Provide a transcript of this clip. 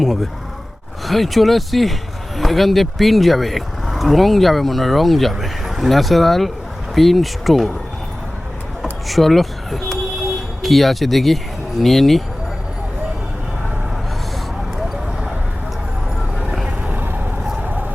হবে। এই চলে এসছি, এখান দিয়ে প্রিন্ট যাবে, রং যাবে মনে হয়, রং যাবে, national print store. চলো কি আছে দেখি, নিয়ে নি।